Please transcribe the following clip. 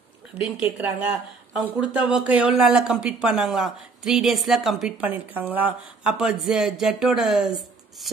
அப்படின்னு கேட்குறாங்க. அவங்க கொடுத்த ஒர்க்கை எவ்வளோ நாளில் கம்ப்ளீட் பண்ணாங்களாம்? 3 டேஸில் கம்ப்ளீட் பண்ணியிருக்காங்களாம். அப்போ ஜெட்டோட